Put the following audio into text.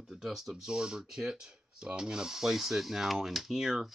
The dust absorber kit. So I'm going to place it now in here.